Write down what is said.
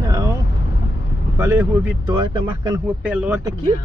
Não. Eu falei Rua Vitória, tá marcando Rua Pelota aqui.